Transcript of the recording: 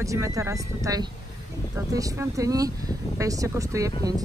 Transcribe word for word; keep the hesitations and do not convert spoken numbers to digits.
Chodzimy teraz tutaj do tej świątyni. Wejście kosztuje pięć.